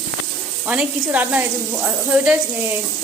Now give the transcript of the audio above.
অনেক কিছু রান্না হয়েছে। ওইটা।